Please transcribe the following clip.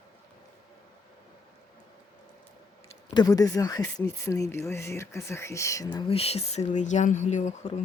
Да буде захист міцний, біла зірка захищена, вищі сили, янголів охорони.